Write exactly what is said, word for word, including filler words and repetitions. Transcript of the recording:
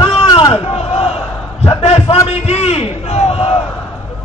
श्रद्धेय स्वामी जी।